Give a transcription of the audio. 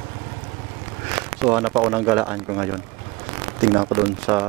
So hanap ako ng galaan ko ngayon. Tingnan ko doon sa